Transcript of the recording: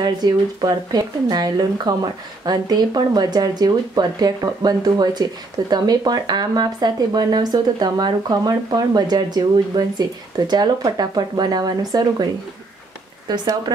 જેવું જ perfect nylon khaman, અને તે પણ બજાર જેવું જ પરફેક્ટ બનતું હોય છે. તો તમે પણ આ માપ સાથે બનાવશો તો તમારું ખમણ પણ બજાર જેવું જ બનશે. તો ચાલો ફટાફટ બનાવવાનું શરૂ કરીએ. તો સૌ